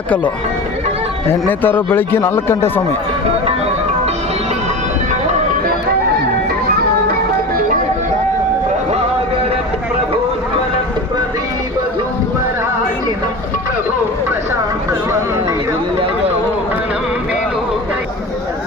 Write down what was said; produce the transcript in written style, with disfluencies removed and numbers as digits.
ಕಲ್ಲು 8ನೇ ತಾರೀಕು ಬೆಳಿಗ್ಗೆ 4 ಗಂಟೆ ಸ್ವಾಮಿ.